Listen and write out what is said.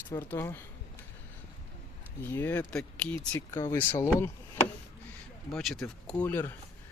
Четвертого. Є такий цікавий салон. Бачите, в колір.